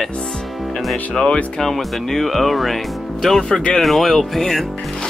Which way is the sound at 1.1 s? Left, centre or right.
Centre.